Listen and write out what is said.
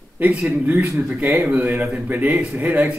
Ikke til den lysende begavede eller den belæste, heller ikke.